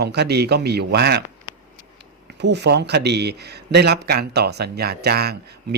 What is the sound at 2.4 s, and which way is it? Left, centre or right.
Speech, right.